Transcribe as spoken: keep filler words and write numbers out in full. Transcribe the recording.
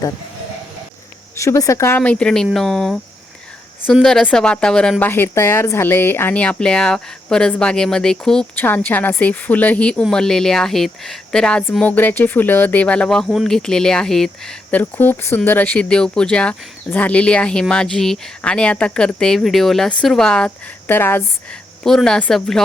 शुभ सकाळ मैत्रिणींनो. सुंदर असं वातावरण बाहेर तयार झालंय आणि आपल्या परसबागेमध्ये खूप छान छान असे फुलंही उमललेले आहेत. तर आज मोगऱ्याचे फुलं देवाला वाहून घेतलेले आहेत. तर खूप सुंदर अशी देवपूजा झालेली आहे माझी आणि आता करते व्हिडिओला सुरुवात. तर आज पूर्ण असं व्लॉग.